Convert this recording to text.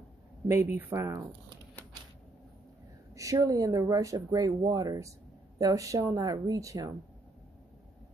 May be found. Surely in the rush of great waters thou shalt not reach him.